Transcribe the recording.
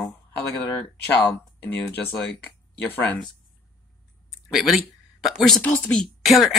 Have like another child in you, just like your friends. Wait, really? But we're supposed to be Killer.